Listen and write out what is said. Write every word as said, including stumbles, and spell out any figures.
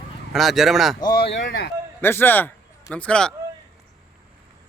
ಅಣ್ಣ ಜರಮಣ. ಓ, ಹೇಳಣ್ಣ. ಮೇಷ್ಟ್ರ, ನಮಸ್ಕಾರ.